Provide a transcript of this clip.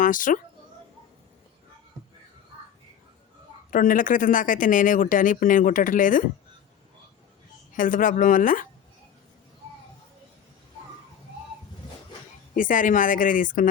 Master. 2 నెలల క్రితం దాకా అయితే నేనే కుట్టాను, ఇప్పుడు నేను కుట్టట్లేదు హెల్త్ ప్రాబ్లం వల్ల. ఈ శారీ మా దగ్గరే తీసుకున్నారు.